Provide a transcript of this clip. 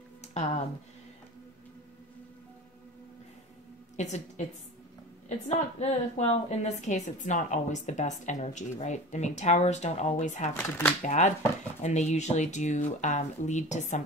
It's not, well, in this case, it's not always the best energy, right? I mean, towers don't always have to be bad, and they usually do lead to something.